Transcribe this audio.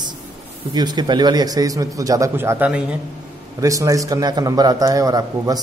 क्योंकि उसके पहले वाली एक्सरसाइज में तो ज़्यादा कुछ आता नहीं है, रेशनलाइज करने का नंबर आता है और आपको बस।